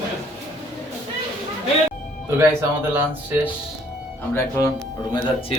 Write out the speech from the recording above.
তো গাইস, আমাদের লাঞ্চ শেষ, আমরা এখন রুমে যাচ্ছি।